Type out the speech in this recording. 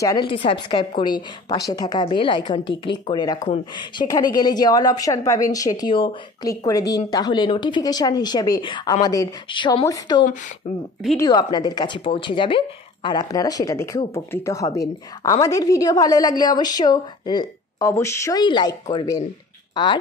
চ্যানেলটি সাবস্ক্রাইব করে পাশে থাকা বেল আইকনটি ক্লিক করে রাখুন। সেখানে গেলে যে অল অপশান পাবেন সেটিও ক্লিক করে দিন, তাহলে নোটিফিকেশান হিসেবে আমাদের সমস্ত ভিডিও আপনাদের কাছে পৌঁছে যাবে আর আপনারা সেটা দেখে উপকৃত হবেন। আমাদের ভিডিও ভালো লাগলে অবশ্যই লাইক করবেন আর।